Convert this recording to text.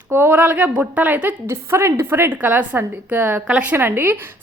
ఓవరాల్గా బుట్టలు అయితే different different colours అండి, కలెక్షన్ అండి.